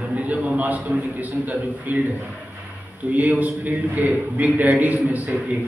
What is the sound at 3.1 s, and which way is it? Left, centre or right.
A man's voice, right.